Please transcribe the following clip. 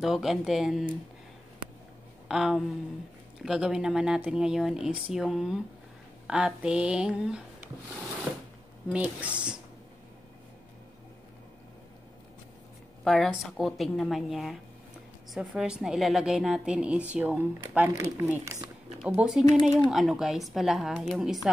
Dog, and then gagawin naman natin ngayon is yung ating mix para sa coating naman niya. So first na ilalagay natin is yung pancake mix. Ubusin nyo na yung ano guys pala ha, yung isang